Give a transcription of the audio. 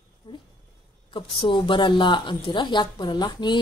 ನೋಡಿ, ಕಪ್ಸು ಬರಲ್ಲ ಅಂತೀರ, ಯಾಕೆ ಬರಲ್ಲ?